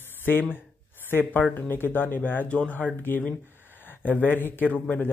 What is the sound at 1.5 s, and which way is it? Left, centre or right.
Speech, left.